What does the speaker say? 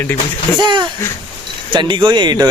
ചണ്ടിക്കോഴി ആയിട്ടോ.